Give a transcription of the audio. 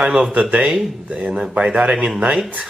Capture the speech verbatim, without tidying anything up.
Time of the day, and by that I mean night.